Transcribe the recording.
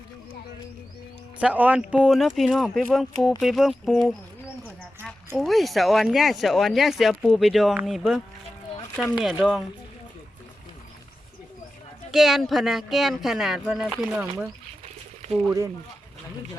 สะออนปูเนาะพี่น้องไปเบิ่งปูไปเบิ่งปู โอ้ยสะออนย่าสะออนย่าเสียปูไปดองนี่เบิ่ง ซ้ำเนี่ยดอง แกนพะนะแกนขนาดพะนะพี่น้องเบิ่ง ปูเด้อนี่